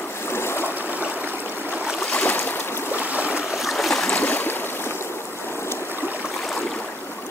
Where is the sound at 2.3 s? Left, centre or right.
Left.